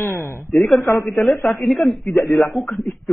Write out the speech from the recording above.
Jadi kan kalau kita lihat saat ini kan tidak dilakukan itu.